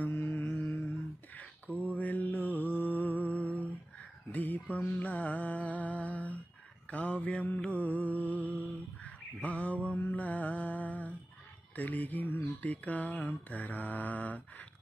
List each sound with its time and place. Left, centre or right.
0.5 s mantra: left
1.3 s a sound: left
1.9 s mantra: left
4.3 s a sound: left
4.9 s humming: left
6.9 s mantra: left
11.7 s speech: left